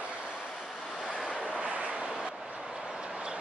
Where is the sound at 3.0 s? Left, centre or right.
Right.